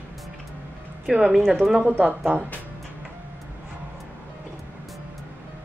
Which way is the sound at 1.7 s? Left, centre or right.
Right.